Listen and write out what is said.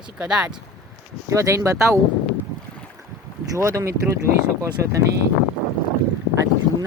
કદાચ ત્યાં જઈને બતાવું. જુઓ તો મિત્રો, જોઈ શકો છો તમે આ જૂના.